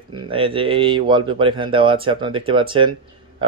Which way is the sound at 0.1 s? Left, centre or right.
Centre.